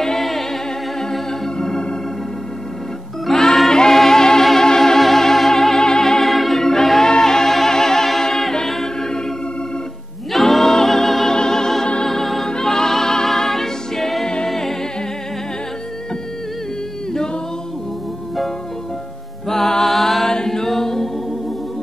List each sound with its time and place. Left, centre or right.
0.0 s music: centre
1.1 s organ: centre
3.3 s music: centre
6.2 s music: centre
6.6 s choir: centre
7.1 s music: left
8.2 s a capella: centre
10.3 s music: centre
10.6 s music: centre
12.4 s music: left
14.5 s humming: centre
19.4 s music: centre
20.2 s a capella: centre